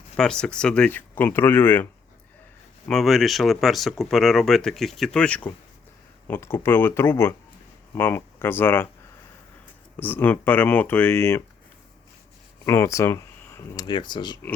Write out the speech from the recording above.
Персик сидить, контролює. Ми вирішили персику переробити кігтіточку. От купили труби. Мамка зараз перемотує її. Ну, це, як це,